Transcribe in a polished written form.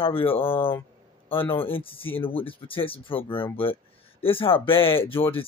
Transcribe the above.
Probably a unknown entity in the witness protection program, but this how bad Georgia.